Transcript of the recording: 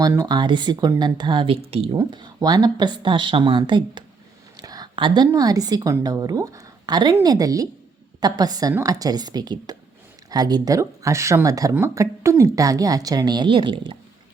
ಆರಿಸಿಕೊಂಡಂತಹ ವ್ಯಕ್ತಿಯು ವಾನಪ್ರಸ್ಥಾಶ್ರಮ ಅಂತ ಇತ್ತು. ಅದನ್ನು ಆರಿಸಿಕೊಂಡವರು ಅರಣ್ಯದಲ್ಲಿ ತಪಸ್ಸನ್ನು ಆಚರಿಸಬೇಕಿತ್ತು. ಹಾಗಿದ್ದರೂ ಆಶ್ರಮ ಧರ್ಮ ಕಟ್ಟುನಿಟ್ಟಾಗಿ ಆಚರಣೆಯಲ್ಲಿರಲಿಲ್ಲ.